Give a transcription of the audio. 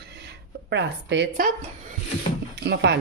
Pra specat, më fal.